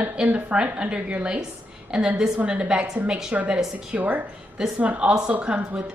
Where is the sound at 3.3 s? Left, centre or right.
Right.